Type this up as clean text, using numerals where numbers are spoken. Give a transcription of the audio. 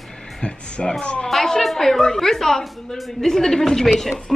That sucks. I should have priority. First off, this is a different situation.